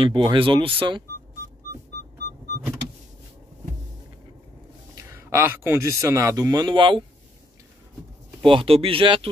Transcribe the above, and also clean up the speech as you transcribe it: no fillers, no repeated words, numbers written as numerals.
Em boa resolução. Ar-condicionado manual, porta-objetos.